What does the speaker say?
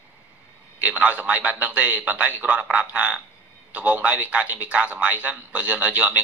គេមិនឲ្យសម័យបែបហ្នឹងទេប៉ុន្តែគេគ្រាន់តែប្រាប់ថាដំបូងដៃវាកើតចេញពីការសម័យសិនបើយើងអត់មាន។